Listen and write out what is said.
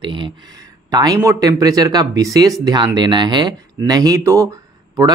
हैं। टाइम और टेम्परेचर का विशेष ध्यान देना है, नहीं तो प्रोडक्ट।